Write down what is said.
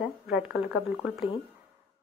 है, red colour का, बिल्कुल प्लेन।